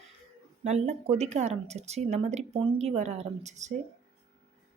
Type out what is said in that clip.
நல்லா கொதிக்க ஆரம்பிச்சிருச்சு. இந்த மாதிரி பொங்கி வர ஆரம்பிச்சிச்சு.